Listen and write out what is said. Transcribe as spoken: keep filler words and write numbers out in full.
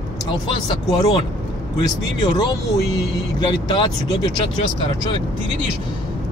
Alfonsa Cuarona, koji je snimio Romu i, i Gravitaciju, dobio četiri Oscara, čovjek, ti vidiš.